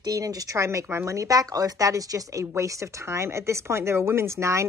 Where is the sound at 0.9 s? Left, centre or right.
Right.